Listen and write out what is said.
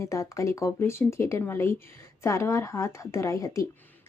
તાત્કાલિક ઓપરેશન થિયેટરમાં લઈ સારવાર હાથ ધરાઈ હતી.